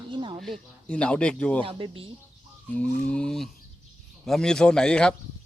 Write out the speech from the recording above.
อีเหนาเด็ก อีเหนาเด็กอยู่ อีเหนา baby อืมแล้วมีโซนไหนอีกครับ